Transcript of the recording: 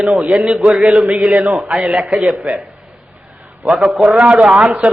ఎన్ని గొర్రెలు మిగిలెను అని లెక్క చెప్పాడు. ఒక కుర్రాడు ఆన్సర్.